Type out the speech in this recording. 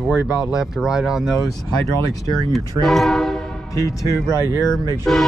Worry about left or right on those. Hydraulic steering, your trim. P-tube right here. Make sure.